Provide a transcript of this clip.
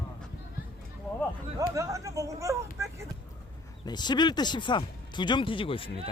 네, 11대 13 두 점 뒤지고 있습니다.